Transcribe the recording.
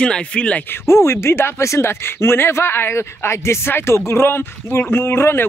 I feel like? Who will be that person that whenever I decide to run?